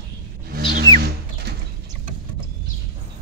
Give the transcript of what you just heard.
(no speech)